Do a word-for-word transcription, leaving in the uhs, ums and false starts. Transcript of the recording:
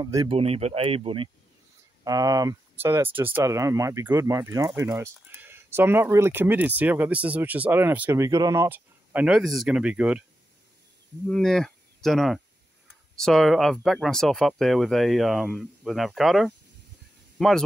The bunny, but a bunny. Um, so that's just, I don't know, it might be good, might be not, who knows. So I'm not really committed. See, I've got this, is which is, I don't know if it's gonna be good or not. I know this is gonna be good. Nah, don't know. So I've backed myself up there with a, um, with an avocado. Might as well.